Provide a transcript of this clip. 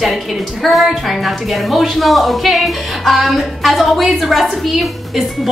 Dedicated to her, trying not to get emotional, okay? As always, the recipe is